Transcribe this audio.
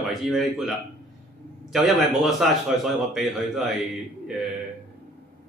為之 very good 啦。就因為冇咗沙菜，所以我俾佢都係。